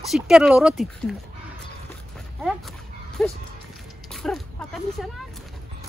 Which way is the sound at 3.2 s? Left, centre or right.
Centre.